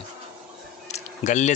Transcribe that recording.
गले।